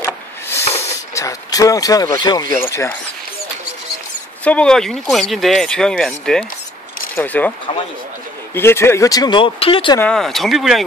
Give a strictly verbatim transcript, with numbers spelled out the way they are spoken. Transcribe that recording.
자, 조향, 조향해봐. 조향 움직여봐, 조향. 서보가 육육공 엠지인데 조향이 왜 안 돼? 잠깐만 있어봐. 가만히 있어. 이게 조향, 이거 지금 너 풀렸잖아. 정비 불량이고.